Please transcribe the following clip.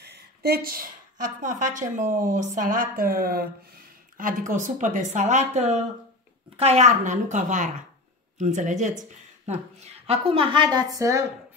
Deci, acum facem o salată, adică o supă de salată, ca iarna, nu ca vara. Înțelegeți? Da. Acum, haideți să